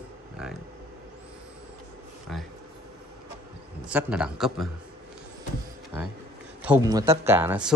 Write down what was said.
Đấy. Đấy. Rất là đẳng cấp mà. Đấy. Thùng và tất cả là.